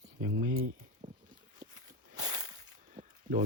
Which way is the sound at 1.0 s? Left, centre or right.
Centre.